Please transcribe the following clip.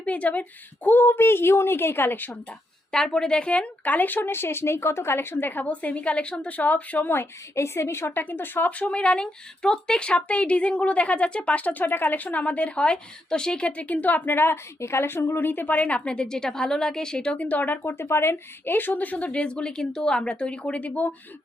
পেয়ে যাবেন। খুবই ইউনিক এই কালেকশনটা। তারপরে দেখেন, কালেকশনের শেষ নেই, কত কালেকশন দেখাবো। সেমি কালেকশন তো সব সময়, এই সেমি শর্টটা কিন্তু সব সময় রানিং। প্রত্যেক সপ্তাহে এই ডিজাইনগুলো দেখা যাচ্ছে 5টা 6টা কালেকশন আমাদের হয়। তো সেই ক্ষেত্রে কিন্তু আপনারা এই কালেকশনগুলো নিতে পারেন, আপনাদের যেটা ভালো লাগে সেটাও কিন্তু অর্ডার করতে পারেন। এই সুন্দর সুন্দর ড্রেসগুলি কিন্তু আমরা তৈরি করে দিব।